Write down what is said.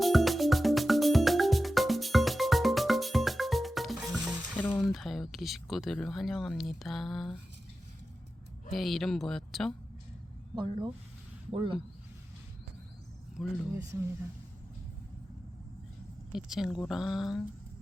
새로운 다육이 식구들을 환영합니다. 얘 이름 뭐였죠? 뭘로? 몰라. 몰라. 모르겠습니다. 이 친구랑.